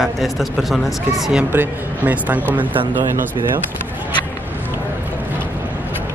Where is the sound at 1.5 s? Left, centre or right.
Right.